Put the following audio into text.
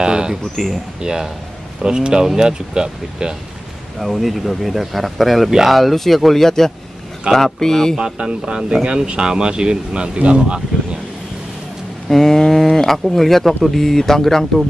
Lebih putih ya. Ya. Terus daunnya juga beda. Daunnya juga beda, karakternya lebih halus sih aku lihat ya. Kalau Tapi kerapatan perantingan sama sih nanti kalau akhirnya. Aku ngelihat waktu di Tangerang tuh.